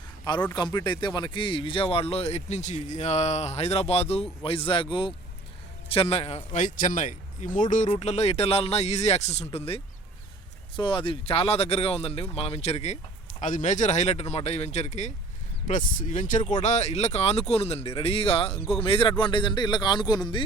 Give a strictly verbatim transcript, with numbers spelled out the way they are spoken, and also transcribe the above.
ఆ road complete అయితే మనకి విజయవాడలో ఎటు నుంచి ఆ, హైదరాబాదు, వైజాగ్, చెన్నై ఆ, why Chennai ఈ మూడు రూట్లలో ఎటు వెళ్ళాలన్నా ఈజీ యాక్సెస్ ఉంటుంది. సో అది చాలా దగ్గరగా ఉందండి మన వెంచర్కి. అది మేజర్ హైలైట్ అనమాట ఈ వెంచర్కి. ప్లస్ ఈ వెంచర్ కూడా ఇళ్ళకి ఆనుకోని ఉందండి రెడీగా. ఇంకొక మేజర్ అడ్వాంటేజ్ అంటే ఇళ్ళకి ఆనుకోని ఉంది.